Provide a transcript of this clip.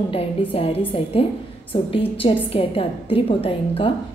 ఉంటాయండి శారీస్ అయితే. సో టీచర్స్కి అయితే అద్దరిపోతాయి ఇంకా.